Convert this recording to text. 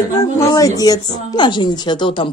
Молодец. Наше ничего, то там.